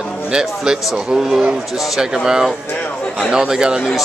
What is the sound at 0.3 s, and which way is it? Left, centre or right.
A man's voice, centre.